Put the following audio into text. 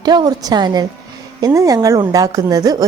To our channel. ഇന്ന് ഞങ്ങൾ ഉണ്ടാക്കുന്നത്